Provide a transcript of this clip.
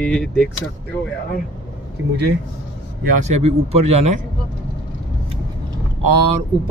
देख सकते हो यार कि मुझे यहाँ से अभी ऊपर जाना है और ऊपर।